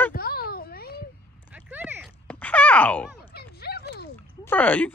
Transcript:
Go, man. I couldn't. How? I can dribble. Bruh, you.